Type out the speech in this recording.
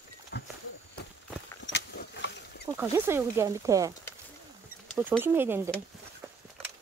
그거 가겠어요, 그게 밑에. 그거 조심해야 되는데.